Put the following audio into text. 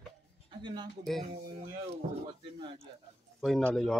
Finally you.